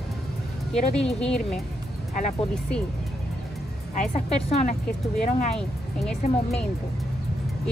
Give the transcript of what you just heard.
Quiero dirigirme a la policía, a esas personas que estuvieron ahí en ese momento.